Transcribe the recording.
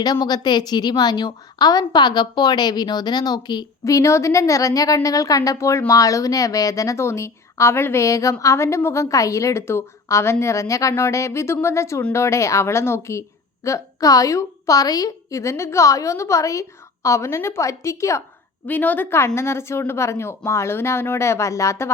മുഖത്തെ ചിരി മാഞ്ഞു. അവൻ പകപ്പോടെ വിനോദിനെ നോക്കി. വിനോദിന്റെ നിറഞ്ഞ കണ്ണുകൾ കണ്ടപ്പോൾ മാളുവിന് വേദന തോന്നി. അവൾ വേഗം അവന്റെ മുഖം കയ്യിലെടുത്തു. അവൻ നിറഞ്ഞ കണ്ണോടെ വിതുമ്പുന്ന ചുണ്ടോടെ അവളെ നോക്കി. ഗായു പറയ്, ഇതെന്റെ ഗായു എന്ന് പറയ്, അവനെന്നെ പറ്റിക്കുക. വിനോദ് കണ്ണ് നിറച്ചുകൊണ്ട് പറഞ്ഞു. മാളുവിന് അവനോട് വല്ലാത്ത